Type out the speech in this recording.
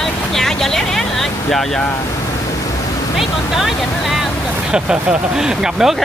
Nhà giờ lé lé rồi. Dạ dạ. Mấy con chó giờ nó la. Ngập nước.